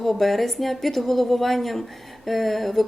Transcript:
Березня під головуванням.